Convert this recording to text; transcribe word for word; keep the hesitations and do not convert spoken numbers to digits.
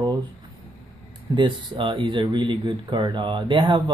This uh, is a really good card. Uh, they have.